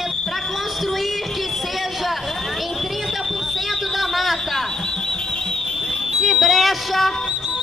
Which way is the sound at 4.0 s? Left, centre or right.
Centre.